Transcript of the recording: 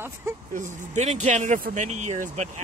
Has been in Canada for many years, but